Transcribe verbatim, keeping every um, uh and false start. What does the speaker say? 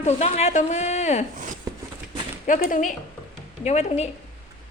ถูกต้องแล้วตัวมือ ยกขึ้นตรงนี้ ยกไว้ตรงนี้